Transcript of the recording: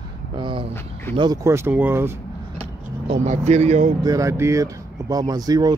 Another question was on my video that I did about my zero